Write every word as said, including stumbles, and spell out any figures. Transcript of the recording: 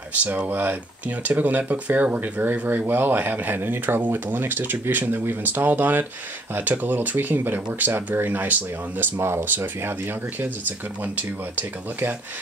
So, uh, you know, typical netbook fare, worked very, very well. I haven't had any trouble with the Linux distribution that we've installed on it. Uh, took a little tweaking, but it works out very nicely on this model. So if you have the younger kids, it's a good one to uh, take a look at.